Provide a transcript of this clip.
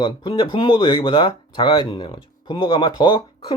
건 분모도 여기보다 작아야 된다는 거죠. 분모가 아마 더 큰.